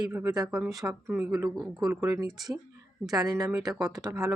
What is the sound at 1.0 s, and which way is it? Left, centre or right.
Speech, right.